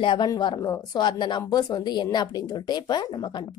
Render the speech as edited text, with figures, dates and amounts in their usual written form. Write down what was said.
11 வரணும். ஸோ அந்த நம்பர்ஸ் வந்து என்ன அப்படின்னு சொல்லிட்டு இப்போ நம்ம கண்டுபிடிப்போம்.